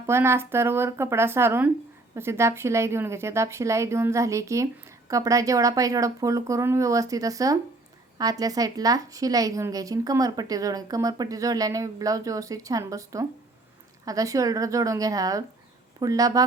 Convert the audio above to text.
आपण अस्तरवर कपडा सारून व्यवस्थित दाब शिलाई देऊन घ्यायची. दाब शिलाई देऊन झाली की कपडा जेवढा पाहिजे तेवढा फोल्ड करून व्यवस्थित असं आतल्या साईडला शिलाई घेऊन घ्यायची आणि कमरपट्टी जोडून, कमरपट्टी जोडल्याने ब्लाऊज व्यवस्थित छान बसतो. आता शोल्डर जोडून घेणार आहोत. पुढला भाग.